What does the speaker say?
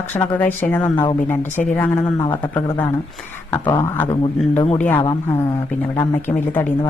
ഭക്ഷണമൊക്കെ കഴിച്ച് കഴിഞ്ഞാൽ നന്നാവും. പിന്നെ എന്റെ ശരീരം അങ്ങനെ നന്നാവാത്ത പ്രകൃതമാണ്. അപ്പോൾ അതും കൊണ്ടും കൂടി ആവാം. പിന്നെ ഇവിടെ അമ്മയ്ക്കും വലിയ തടിയെന്ന്.